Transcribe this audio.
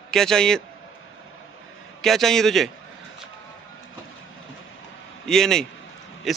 क्या चाहिए, क्या चाहिए तुझे? ये नहीं।